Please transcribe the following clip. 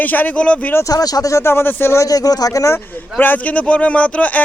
এই শাড়িগুলো ভিডিও ছাড়ার সাথে সাথে আমাদের সেল হয়ে যায়, এগুলো থাকে না। প্রাইস কিন্তু পড়বে মাত্র।